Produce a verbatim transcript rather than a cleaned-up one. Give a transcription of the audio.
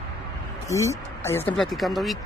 Y ahí están platicando.